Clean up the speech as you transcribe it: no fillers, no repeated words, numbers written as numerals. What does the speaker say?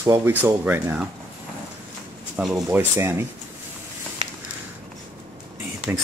12 weeks old right now. It's my little boy, Sammy. He thinks